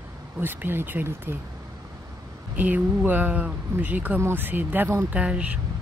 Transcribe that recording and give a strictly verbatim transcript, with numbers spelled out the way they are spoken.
aux spiritualités et où euh, j'ai commencé davantage.